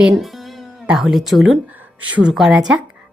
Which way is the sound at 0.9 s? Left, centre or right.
Centre.